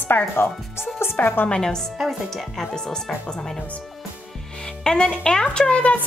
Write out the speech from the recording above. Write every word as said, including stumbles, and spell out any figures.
Sparkle. Just a little sparkle on my nose. I always like to add those little sparkles on my nose. And then after I have that